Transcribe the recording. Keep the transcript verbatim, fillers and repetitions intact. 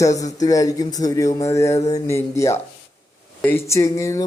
വിശ്വാസത്തിലായിരിക്കും സൂര്യകുമാർ യാദവിന്റെ ഇന്ത്യ. ജയിച്ചെങ്കിലും.